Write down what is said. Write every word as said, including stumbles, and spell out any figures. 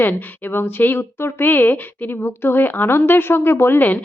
এবং সেই উত্তর পেয়ে তিনি মুগ্ধ হয়ে আনন্দের সঙ্গে বললেন।